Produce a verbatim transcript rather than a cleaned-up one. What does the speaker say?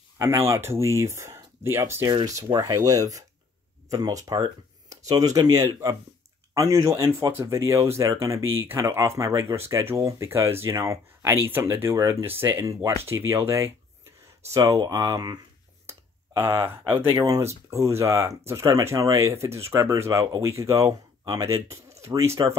I'm not allowed to leave the upstairs where I live for the most part. So there's gonna be a, a unusual influx of videos that are gonna be kind of off my regular schedule because, you know, I need something to do rather than just sit and watch T V all day. So, um, uh, I would thank everyone who's, who's uh, subscribed to my channel already. I hit fifty subscribers about a week ago. Um, I did three Star